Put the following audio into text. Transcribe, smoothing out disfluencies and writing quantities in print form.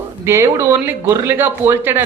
దేవుడు ఓన్లీ గొర్రెలుగా పోల్చాడు.